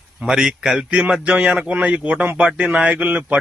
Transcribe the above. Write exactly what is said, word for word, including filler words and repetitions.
మరి ఈ కల్తీ మద్యం వెనకున్న ఈ కూటమి పార్టీ నాయకుల్ని.